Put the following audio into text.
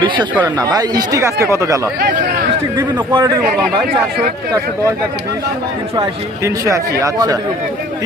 বিশ্বাস করেন না ভাই। স্টিক আজকে কত গেল? স্টিক বিভিন্ন কোয়ালিটির উপর দাম ভাই, 400, 410, 420, 380। 380, আচ্ছা।